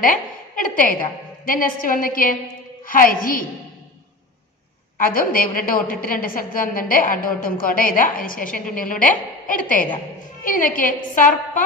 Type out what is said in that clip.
എടുത്തെഴുതാം. Then next വന്നൊക്കെ Hari, അതും ദേ ഇവിടെ ഡോട്ടിട്ട് രണ്ട് സ്ഥലത്ത് തന്നിട്ടുണ്ട്. ആ ഡോട്ടും കൂടെ എഴുതാം. അതിനുശേഷം ഉണ്ണികളിലൂടെ എടുത്തെഴുതാം. ഇനി നോക്കിയേ, സർപ്പം.